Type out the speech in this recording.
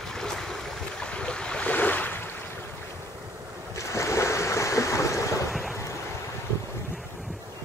(no speech)